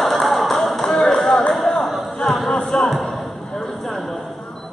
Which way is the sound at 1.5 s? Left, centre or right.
Centre.